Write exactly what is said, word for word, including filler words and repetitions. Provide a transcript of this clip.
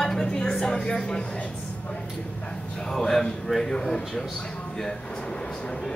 What would be some of your favorites? Oh, um, Radiohead, just, yeah.